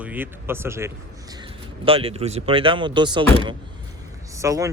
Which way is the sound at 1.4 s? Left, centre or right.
Right.